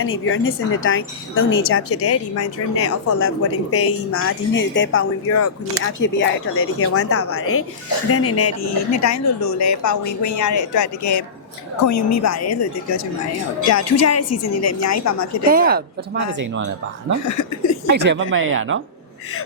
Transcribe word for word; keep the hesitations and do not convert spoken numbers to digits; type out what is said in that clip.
နေပြီးတော့နှစ်စဉ်နှစ်တိုင်းလုပ်နေကျဖြစ်တဲ့ဒီ My Dream နဲ့ All for Love Wedding Fair မှာဒီနှစ်တည်းပါဝင်ပြီးတော့ကူညီအားဖြည့်ပေးရတဲ့အတွက်လည်းတကယ်ဝမ်းသာပါတယ်။ဒီတဲ့အနေနဲ့ဒီနှစ်တိုင်းလိုလိုလဲပါဝင်ခွင့်ရတဲ့အတွက်တကယ်ဂုဏ်ယူမိပါတယ်လို့ပြောချင်ပါတယ်ဟုတ်။ဒါထူးခြားတဲ့ season တွေလည်းအများကြီးပါမှာဖြစ်တဲ့ တဲ့ကပထမတစ်ချိန်တော့လည်းပါနော်အဲ့ထဲမမက်ရနော်။